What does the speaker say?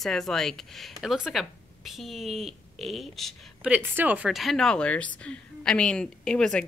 Says like, it looks like a PH, but it's still for $10. I mean, it was a